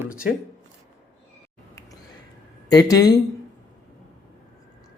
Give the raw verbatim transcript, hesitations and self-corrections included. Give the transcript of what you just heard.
চলছে। এটি।